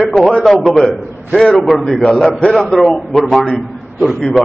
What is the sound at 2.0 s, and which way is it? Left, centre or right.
Speech, centre.